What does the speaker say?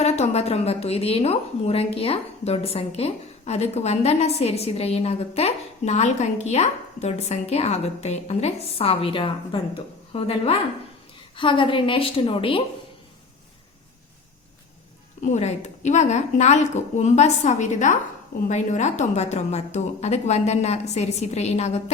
99 ಇದೇನು ಮೂರಂಕಿಯ ದೊಡ್ಡ ಸಂಖ್ಯೆ. ಅದಕ್ಕೆ ಒಂದನ್ನು ಸೇರಿಸಿದ್ರೆ ಏನಾಗುತ್ತೆ? ನಾಲ್ಕು ಅಂಕಿಯ ದೊಡ್ಡ ಸಂಖ್ಯೆ ಆಗುತ್ತೆ. ಅಂದರೆ 1000 ಬಂತು, ಹೌದಲ್ವಾ? ಹಾಗಾದರೆ ನೆಕ್ಸ್ಟ್ ನೋಡಿ, ಮೂರಾಯ್ತು. ಇವಾಗ ನಾಲ್ಕು, 9999. ಅದಕ್ಕೆ ಒಂದನ್ನು ಸೇರಿಸಿದ್ರೆ ಏನಾಗುತ್ತೆ?